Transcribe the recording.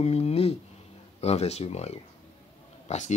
Domine ranvèseman yo. Paske.